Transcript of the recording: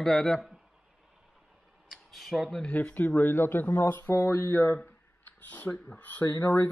Der er der sådan en heftig railer. Den kan man også få i Scenery.